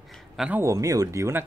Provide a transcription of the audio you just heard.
然后我没有留那。